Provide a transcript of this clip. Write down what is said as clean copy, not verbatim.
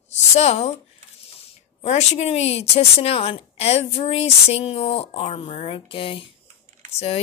So, we're actually going to be testing out on every single armor, okay? So,